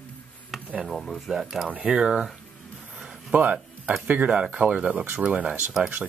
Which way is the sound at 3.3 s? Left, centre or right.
Right.